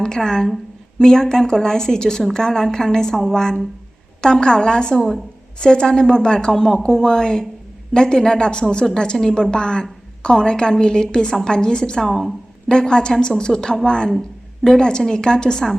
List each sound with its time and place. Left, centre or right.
0.0 s a woman's voice: centre
12.0 s speech: centre
12.6 s a woman's voice: centre